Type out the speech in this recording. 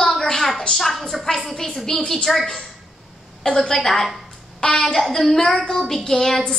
Longer had the shocking, surprising face of being featured. It looked like that. And the miracle began to